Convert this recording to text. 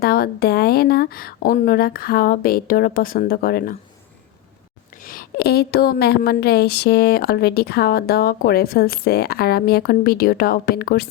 দাওয়াত দেয় না, অন্যরা খাওয়াবে এটা ওরা পছন্দ করে না। এই তো মেহমানরা এসে অলরেডি খাওয়া দাওয়া করে ফেলছে, আর আমি এখন ভিডিওটা ওপেন করছি।